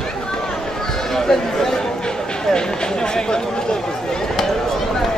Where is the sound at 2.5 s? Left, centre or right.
Left.